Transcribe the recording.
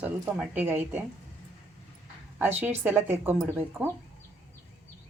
ಸ್ವಲ್ಪ ಮಟ್ಟಿಗೆ ಐತೆ. ಆ ಶೀಟ್ಸ್ ಎಲ್ಲ ತೆಕ್ಕೊಂಬಿಡಬೇಕು.